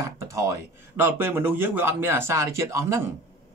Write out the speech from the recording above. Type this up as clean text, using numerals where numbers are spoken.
ត់បន្ថយ។ ដល់ពេលមនុស្សយើងវាអត់មានអាសារជាតិអស់ហ្នឹង។